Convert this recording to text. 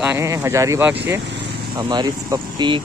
आए हैं हजारीबाग से। हमारी पप्पी।